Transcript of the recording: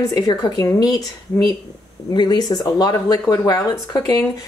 If you're cooking meat, meat releases a lot of liquid while it's cooking.